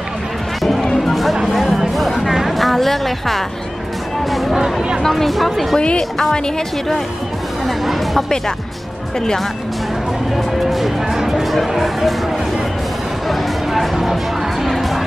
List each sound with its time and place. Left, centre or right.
0.6 s music: centre
2.5 s a woman's voice: centre
4.6 s chatter: centre
5.0 s speech: centre
5.8 s a woman's voice: left
6.1 s a woman's voice: left
7.6 s speech: centre
10.3 s speech: centre
11.1 s speech: centre
13.7 s a sound: centre